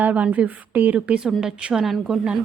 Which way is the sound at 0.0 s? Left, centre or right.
Right.